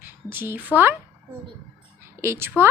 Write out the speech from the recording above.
G for, H for.